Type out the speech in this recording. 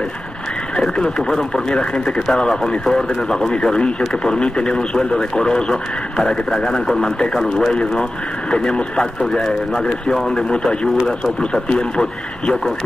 Es que los que fueron por mí era gente que estaba bajo mis órdenes, bajo mi servicio, que por mí tenían un sueldo decoroso para que tragaran con manteca los güeyes, ¿no? Teníamos pactos de no agresión, de mutua ayuda, soplos a tiempo. Yo confiaba.